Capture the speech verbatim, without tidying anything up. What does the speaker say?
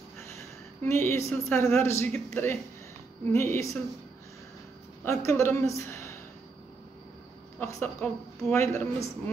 Ne esil sardor yigitlari, ne esil akalarimiz, oqsoqol buvaylarimiz.